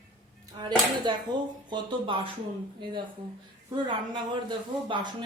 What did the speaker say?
আর এখানে দেখো কত বাসন, এই দেখো পুরো রান্নাঘর দেখো বাসনে।